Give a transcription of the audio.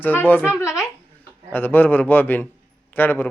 Bobbin. संपला काय? आता बरोबर बॉबिन काढ बरं.